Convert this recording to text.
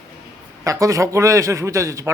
এক কথা সকলে এসে শুভেচ্ছা।